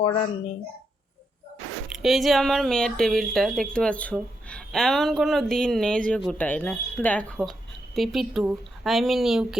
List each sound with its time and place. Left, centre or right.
0.0 s speech: left
1.9 s speech: centre